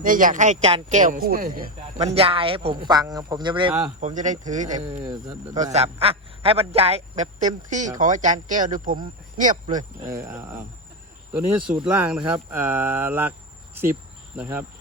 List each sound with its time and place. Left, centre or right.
0.0 s speech: right
5.0 s speech: centre
10.1 s speech: centre
14.3 s speech: centre